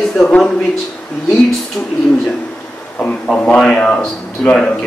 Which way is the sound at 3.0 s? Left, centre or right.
Centre.